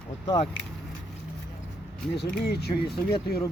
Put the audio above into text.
Отак. Не жаліючи, і советую робити.